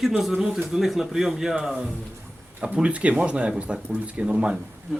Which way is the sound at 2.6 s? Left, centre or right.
Right.